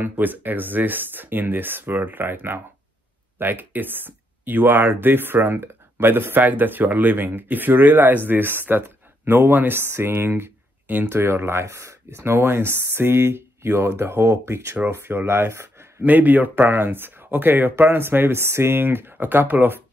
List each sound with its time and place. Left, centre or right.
0.0 s speech: right
6.4 s speech: right
11.6 s speech: right
12.2 s speech: right
14.9 s speech: right
16.0 s speech: right